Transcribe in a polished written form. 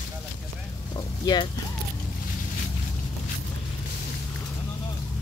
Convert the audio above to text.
Well, yet.